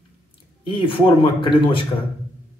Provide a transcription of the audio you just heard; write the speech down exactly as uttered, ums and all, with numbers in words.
И форма клиночка.